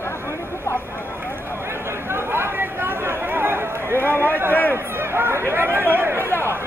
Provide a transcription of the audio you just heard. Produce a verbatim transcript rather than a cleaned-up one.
Եղավ այդպես։